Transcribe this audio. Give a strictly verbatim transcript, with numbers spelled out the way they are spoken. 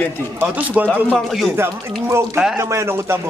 Tosuka nzoto na maya nango tabo.